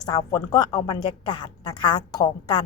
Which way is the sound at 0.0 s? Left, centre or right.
Centre.